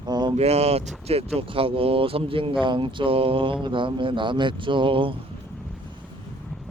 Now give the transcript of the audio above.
매화 축제 쪽하고 섬진강 쪽, 그 다음에 남해 쪽.